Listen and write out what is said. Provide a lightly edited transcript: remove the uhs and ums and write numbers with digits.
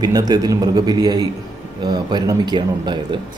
പിന്നത്തേതിൽ മൃഗബലിയായി പരിണമിക്കുകയാണ് ഉണ്ടായത്.